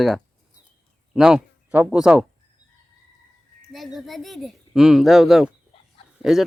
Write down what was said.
নাও সব কোথাও। দাও দাও। এই যে।